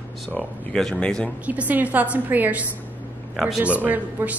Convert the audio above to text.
So you guys are amazing. Keep us in your thoughts and prayers. Absolutely. We're